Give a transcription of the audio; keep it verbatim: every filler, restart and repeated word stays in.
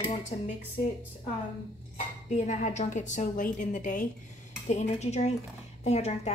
I want to mix it, um, being I had drunk it so late in the day, the energy drink. I think I drank that.